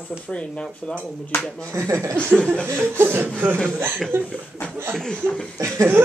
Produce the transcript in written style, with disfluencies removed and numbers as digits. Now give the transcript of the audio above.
For free and out for that one, would you get mad?